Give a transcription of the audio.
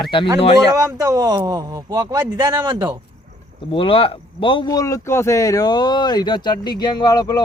તમે અને બોલવામાં તો ઓહો, પોકવા દીધા ના મન તો. તો બોલવા બહુ બોલ કો છે રહ્યો. ઈ તો ચડ્ડી ગેંગ વાળો પેલો.